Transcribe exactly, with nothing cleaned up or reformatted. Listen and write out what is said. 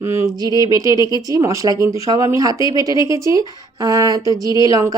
জিরে বেটে রেখেছি, মশলা কিন্তু সব আমি হাতেই বেটে রেখেছি। তো জিরে লঙ্কা।